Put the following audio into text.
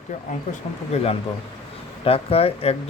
একটি অঙ্ক সম্পর্কে জানব। টাকায় এক।